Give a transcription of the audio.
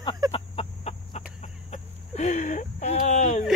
Ay.